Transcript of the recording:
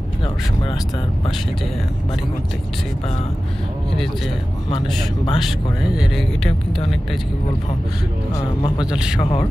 যাওয়ার সময় রাস্তার পাশে যে বাড়িঘর দেখছি বা এদের যে মানুষ বাস করে, এটাও কিন্তু অনেকটা কি বলবো মফস্বল শহর।